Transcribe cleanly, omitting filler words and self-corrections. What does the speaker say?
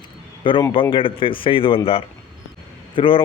பெரும் பங்கெடுத்து செய்து வந்தார்.